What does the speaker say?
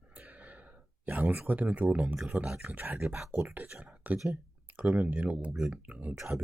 양수가 되는 쪽으로 넘겨서 나중에 자리를 바꿔도 되잖아. 그지? 그러면 얘는 우변, 좌변.